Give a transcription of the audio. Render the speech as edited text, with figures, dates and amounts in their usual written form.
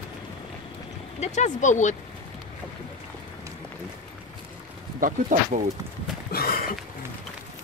De ce ați băut? Dar cât ați băut?